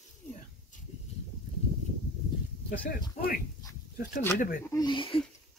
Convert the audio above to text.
Yeah. That's it. Oi, just a little bit.